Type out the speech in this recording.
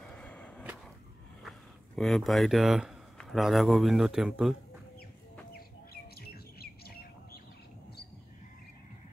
We are by the Radha Govinda temple.